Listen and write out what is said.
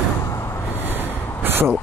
From